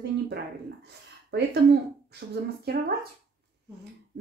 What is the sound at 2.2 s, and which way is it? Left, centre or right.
Speech, right.